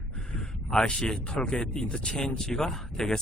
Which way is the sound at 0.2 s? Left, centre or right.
Centre.